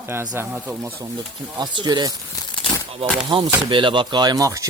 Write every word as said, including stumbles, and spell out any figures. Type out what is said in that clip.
Yəni zəhmət olmasa onu da tutun. Aç görək. Baba, hamısı belə bax qaymaq.